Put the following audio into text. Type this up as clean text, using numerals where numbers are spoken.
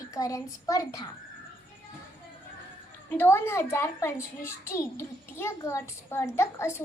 करण स्पर्धा 2025ची द्वितीय गट स्पर्धक असून.